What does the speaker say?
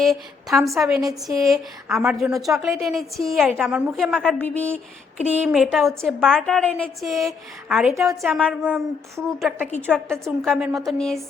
Thums up এনেছে, আমার জন্য চকলেট এনেছি, আর এটা আমার মুখে মাখার বিবি ক্রিম, এটা হচ্ছে বাটার এনেছে, আর এটা হচ্ছে আমার ফ্রুট একটা কিছু একটা চুনকামের মতো নিয়ে।